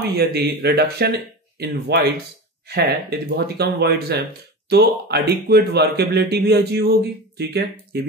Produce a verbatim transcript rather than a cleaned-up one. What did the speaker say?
यदि reduction in voids है, यदि बहुत ही कम वॉइड्स हैं, तो एडिक्वेट वर्केबिलिटी भी अचीव होगी, ठीक है, ये भी।